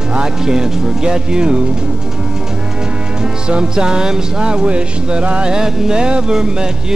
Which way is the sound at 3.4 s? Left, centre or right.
Centre.